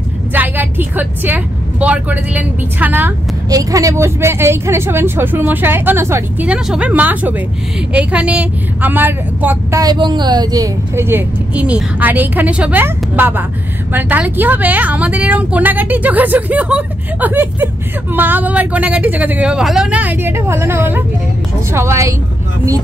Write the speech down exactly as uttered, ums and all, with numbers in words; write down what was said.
জায়গা ঠিক হচ্ছে, বর করে দিলেন বিছানা। এইখানে বসবে, এইখানে শোবেন শ্বশুর মশাই, ও না সরি কি যেন শোবে, মা শোবে। এইখানে আমার কর্তা এবং যে এই যে ইনি, আর এইখানে শোবে বাবা। মানে তাহলে কি হবে, আমাদের এরকম কোনাকাটি চোখাচোখি হবে, মা বাবার কোনাকাটি চোখাচোখি হবে। ভালো না আইডিয়াটা, ভালো না বলো? সবাই।